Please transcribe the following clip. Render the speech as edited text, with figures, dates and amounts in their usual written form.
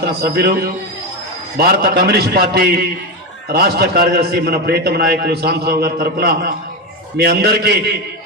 సభ్యులు, భారత communist party రాష్ట్ర కార్యదర్శి మన ప్రియతమ నాయకులు సాంబశివరావు గారి తరపున మీ అందరికీ.